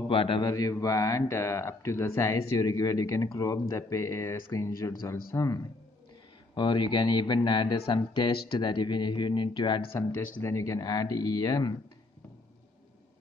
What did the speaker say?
Whatever you want, up to the size you require. You can crop the screenshots also, or you can even add some text that if you need to add some text, then you can add here.